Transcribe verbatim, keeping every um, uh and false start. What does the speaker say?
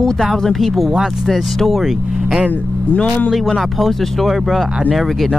two thousand people watched that story. And normally when I post a story, bro, I never get no.